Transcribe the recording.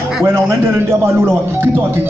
Wena ungentela into yabalula, wagiqita.